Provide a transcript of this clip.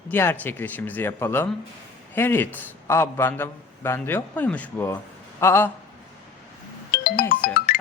Diğer çekilişimizi yapalım. Harriet. Aa, bende yok muymuş bu? Aa. Neyse.